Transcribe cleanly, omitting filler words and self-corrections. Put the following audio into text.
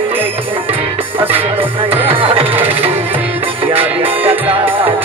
اصلوں نہ یار میکوں یاری دا لاج۔